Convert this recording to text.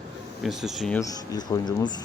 Vinicius Junior ilk oyuncumuz.